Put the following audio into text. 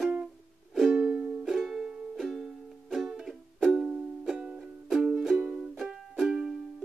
(no speech)